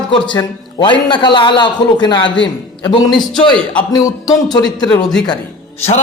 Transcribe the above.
করছেন, ওয়াইন্নাকা লাআলা খুলুকিন আযীম, এবং নিশ্চয় আপনি উত্তম চরিত্রের অধিকারী। সারা